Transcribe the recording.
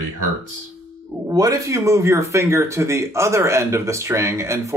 Hertz. What if you move your finger to the other end of the string and